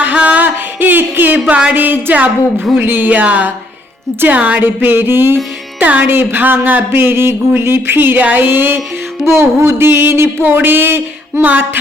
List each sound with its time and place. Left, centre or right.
0.0 s music: right
1.7 s a woman's voice: right
4.6 s speech: right
5.8 s a woman's voice: right
6.1 s speech: right
9.2 s speech: right